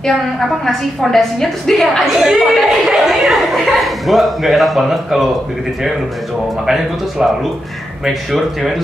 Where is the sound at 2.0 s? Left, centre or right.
Centre.